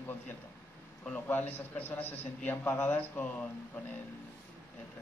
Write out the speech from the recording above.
Concierto. Con lo cual esas personas se sentían pagadas con el